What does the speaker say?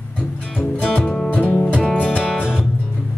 (no speech)